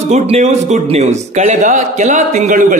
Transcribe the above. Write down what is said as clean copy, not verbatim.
Good news, good news. ಕಳೆದ ಕೆಲ ತಿಂಗಳುಗಳ.